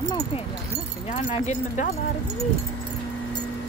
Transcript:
I'm not paying y'all nothing. Y'all not getting a dollar out of me.